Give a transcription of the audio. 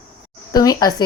तुम्ही असे.